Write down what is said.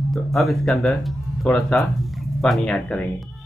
तो अब इसके अंदर थोड़ा सा पानी ऐड करेंगे।